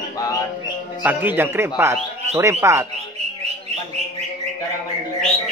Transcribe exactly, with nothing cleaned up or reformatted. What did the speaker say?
Empat. Pagi jangkrik empat, sore empat. Cara mandinya.